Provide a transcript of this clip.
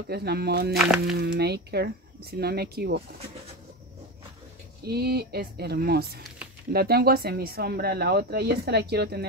Que es la Money Maker, si no me equivoco. Y es hermosa. La tengo a semisombra la otra, y esta la quiero tener.